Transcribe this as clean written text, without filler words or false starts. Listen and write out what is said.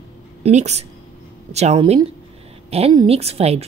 Mix chowmein and mix fried.